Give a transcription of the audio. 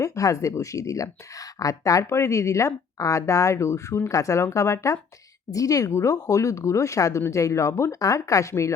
ভাজতে বসিয়ে দিলাম। আর তারপরে দিয়ে দিলাম আদা, রসুন, কাঁচা লঙ্কা বাটা, জিরের গুঁড়ো, হলুদ গুঁড়ো, স্বাদ অনুযায়ী লবণ আর কাশ্মীরি।